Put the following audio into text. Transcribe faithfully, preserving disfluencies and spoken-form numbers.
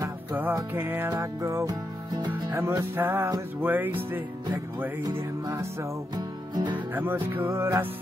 How far can I go? How much time is wasted taking weight in my soul? How much could I